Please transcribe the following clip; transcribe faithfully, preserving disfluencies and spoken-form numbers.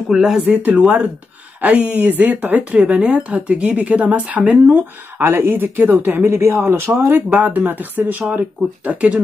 كلها زيت الورد، اي زيت عطر يا بنات هتجيبي كده مسحه منه على إيدك كده وتعملي بيها على شعرك بعد ما تغسلي شعرك وتتاكدي.